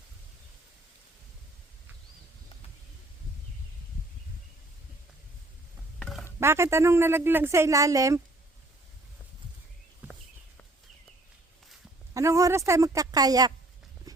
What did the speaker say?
Bakit anong nalaglag sa ilalim? Anong oras tayo magkakayak?